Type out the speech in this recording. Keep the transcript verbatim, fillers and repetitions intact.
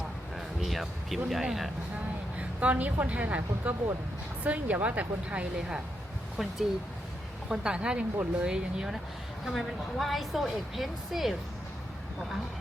อ่านี่ครับพิมพ์ใหญ่ฮะ ใช่ ตอนนี้คนไทยหลายคนก็บ่น ซึ่งอย่าว่าแต่คนไทยเลยค่ะ คนจีน คนต่างชาติยังบ่นเลยอย่างนี้นะทำไมมัน why so expensive บอกเอ้า